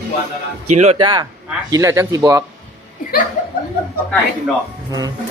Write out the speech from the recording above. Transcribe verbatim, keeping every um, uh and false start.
กินรถจ้า กินแล้วจังสิบอก ก็ใกล้กินดอก อืม